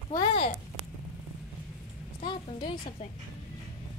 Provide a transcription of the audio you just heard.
What? Stop, I'm doing something.